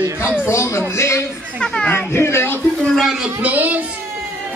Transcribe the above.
Come from and live. And here they are. Give them a round of applause.